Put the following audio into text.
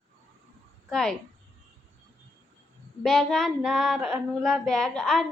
काय? बॅग आणणार अनुला, बॅग.